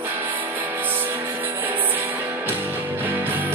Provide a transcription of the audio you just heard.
(no speech)